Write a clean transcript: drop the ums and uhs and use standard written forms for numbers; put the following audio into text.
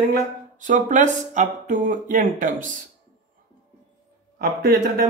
சரிங்களா? So plus up to n terms. Up to எத்தனை?